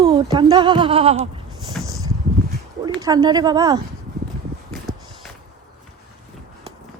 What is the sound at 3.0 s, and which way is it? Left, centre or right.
Speech, centre.